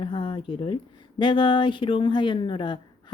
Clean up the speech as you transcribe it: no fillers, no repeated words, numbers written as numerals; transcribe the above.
말하기를 내가 희롱하였노라.